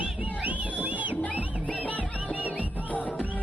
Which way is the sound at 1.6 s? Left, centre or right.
Left.